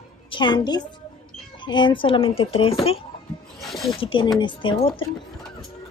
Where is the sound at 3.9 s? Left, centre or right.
Centre.